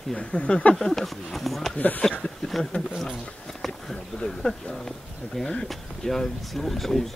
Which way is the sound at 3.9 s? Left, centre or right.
Centre.